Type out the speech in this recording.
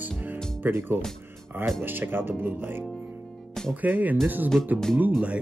Pretty cool. All right, let's check out the blue light. Okay, and this is what the blue light